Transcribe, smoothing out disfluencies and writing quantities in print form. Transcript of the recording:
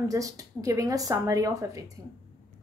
I'm just giving a summary of everything.